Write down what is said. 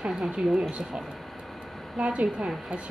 看上去永远是好的，拉近看还。